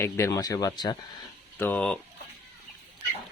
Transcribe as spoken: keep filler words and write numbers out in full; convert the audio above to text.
এক দেড় মাসের বাচ্চা। তো।